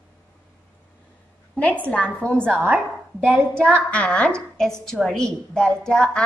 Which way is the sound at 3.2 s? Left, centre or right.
Right.